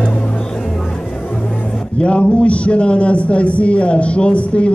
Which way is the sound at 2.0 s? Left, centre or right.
Left.